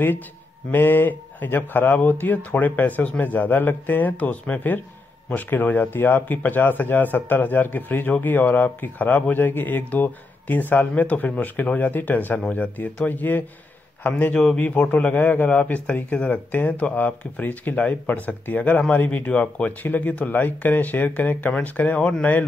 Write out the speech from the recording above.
Fridge में जब ख़राब होती है थोड़े पैसे उसमें ज़्यादा लगते हैं, तो उसमें फिर मुश्किल हो जाती है। आपकी 50,000 70,000 की फ्रिज होगी और आपकी ख़राब हो जाएगी 1, 2, 3 साल में, तो फिर मुश्किल हो जाती है, टेंशन हो जाती है। तो ये हमने जो अभी फ़ोटो लगाया, अगर आप इस तरीके से रखते हैं तो आपकी फ्रिज की लाइफ बढ़ सकती है। अगर हमारी वीडियो आपको अच्छी लगी तो लाइक करें, शेयर करें, कमेंट्स करें और नए।